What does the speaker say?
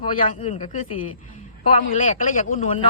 เพราะอย่างอื่นก็คือสิเพราะว่ามื้อแรกก็เลยอยากอุดหนุนเนาะ